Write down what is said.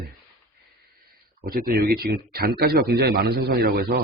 어쨌든 여기 지금 잔가시가 굉장히 많은 생선이라고 해서.